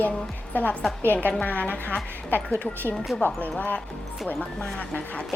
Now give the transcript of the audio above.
ยนสลับสับเปลี่ยนกันมานะคะ แต่คือทุกชิ้นคือบอกเลยว่าสวยมากๆนะคะ